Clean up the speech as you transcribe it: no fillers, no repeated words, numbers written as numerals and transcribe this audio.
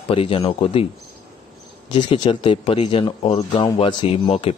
परिजनों को दी, जिसके चलते परिजन और गांववासी मौके।